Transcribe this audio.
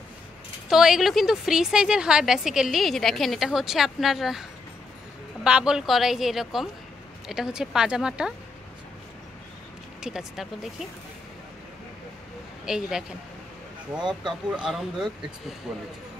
তো এগুলো কিন্তু ফ্রি সাইজের হয় বেসিক্যালি। এই যে দেখেন, এটা হচ্ছে আপনার বাবল করা, এই যে এরকম। এটা হচ্ছে পাজামাটা, ঠিক আছে। তারপর দেখি, এই যে দেখেন, সব কাপড় আরামদায়ক, এক্সপোর্ট কোয়ালিটি।